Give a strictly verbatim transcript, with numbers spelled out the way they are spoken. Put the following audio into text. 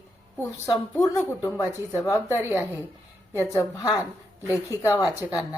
संपूर्ण कुटुंबाची जबाबदारी आहे, याचं भान लेखिका वाचकांना.